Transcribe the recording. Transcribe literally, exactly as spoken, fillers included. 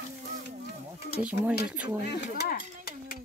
Cái chúng mình đi chua.